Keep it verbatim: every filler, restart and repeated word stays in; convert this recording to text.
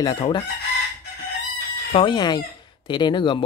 Là thổ đất. Khối hai thì đây nó gồm.